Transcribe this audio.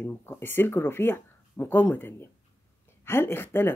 السلك الرفيع مقاومة تانية. هل اختلف؟